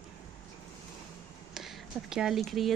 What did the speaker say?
अब क्या लिख रही है।